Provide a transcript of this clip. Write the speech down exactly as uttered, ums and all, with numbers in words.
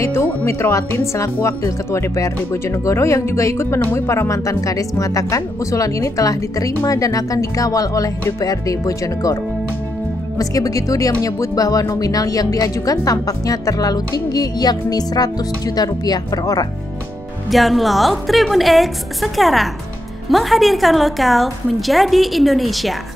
Itu, Mitroatin selaku Wakil Ketua D P R D Bojonegoro yang juga ikut menemui para mantan kades mengatakan usulan ini telah diterima dan akan dikawal oleh D P R D Bojonegoro. Meski begitu, dia menyebut bahwa nominal yang diajukan tampaknya terlalu tinggi, yakni seratus juta rupiah per orang. Download Tribun X sekarang, menghadirkan lokal menjadi Indonesia.